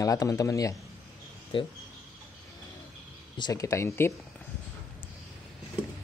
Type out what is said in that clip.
Nyala teman-teman ya. Tuh. Bisa kita intip.